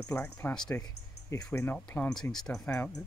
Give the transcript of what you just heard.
Black plastic if we're not planting stuff out.